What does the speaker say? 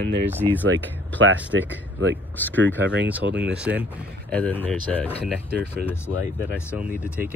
And there's these like plastic like screw coverings holding this in, and then there's a connector for this light that I still need to take